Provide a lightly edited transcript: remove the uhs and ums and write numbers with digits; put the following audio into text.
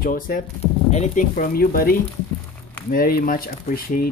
Joseph. Anything from you, buddy? Very much appreciate.